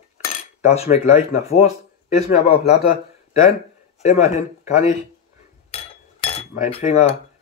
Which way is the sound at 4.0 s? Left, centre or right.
Left.